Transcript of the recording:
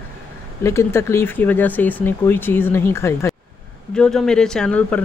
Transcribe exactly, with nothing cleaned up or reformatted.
लेकिन तकलीफ़ की वजह से इसने कोई चीज़ नहीं खाई। जो जो मेरे चैनल पर।